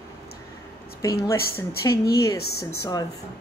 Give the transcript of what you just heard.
It's been less than 10 years since I've